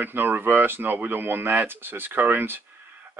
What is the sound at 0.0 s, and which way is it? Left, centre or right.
Speech, right.